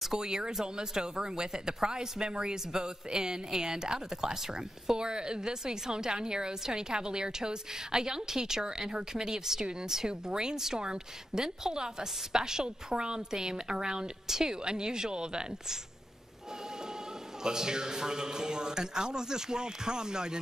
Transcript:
School year is almost over, and with it, the prized memories both in and out of the classroom. For this week's Hometown Heroes, Tony Cavalier chose a young teacher and her committee of students who brainstormed, then pulled off a special prom theme around two unusual events. Let's hear it for the core. An out-of-this-world prom night in